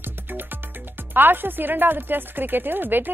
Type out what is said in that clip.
Ashes இரண்டாவது test கிரிக்கெட்டில் வெற்றி.